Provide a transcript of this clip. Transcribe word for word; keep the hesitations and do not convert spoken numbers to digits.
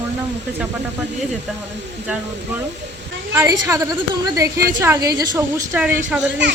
ওড়না মুখে চাপা টাপা দিয়ে যেতে হবে, যা রোদ গরম। আর এই সাদাটা তো তোমরা দেখেইছো আগে, এই যে সবুজটা আর এই সাদাটা।